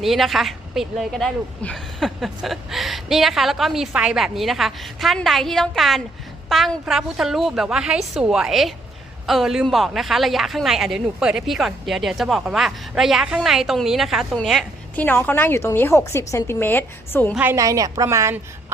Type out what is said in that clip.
นี้นะคะ ปิดเลยก็ได้ลูก นี่นะคะ แล้วก็มีไฟแบบนี้นะคะ ท่านใดที่ต้องการตั้งพระพุทธรูปแบบว่าให้สวย เออลืมบอกนะคะ ระยะข้างในอ่ะเดี๋ยวหนูเปิดให้พี่ก่อนเดี๋ยวจะบอกก่อนว่าระยะข้างในตรงนี้นะคะ ตรงเนี้ยที่น้องเขานั่งอยู่ตรงนี้ 60เซนติเมตรสูงภายในเนี่ยประมาณ